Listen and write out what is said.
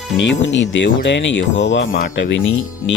నీవు నీ దేవుడైన యెహోవా మాట విని నీ